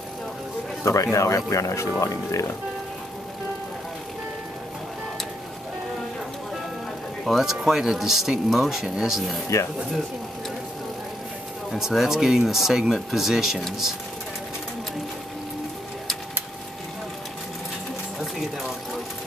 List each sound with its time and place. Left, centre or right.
0.8 s speech: left
7.2 s speech: centre
11.7 s speech: centre